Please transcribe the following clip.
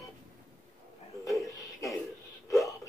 This is the